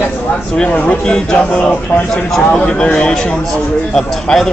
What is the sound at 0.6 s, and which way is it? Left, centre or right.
Speech, left.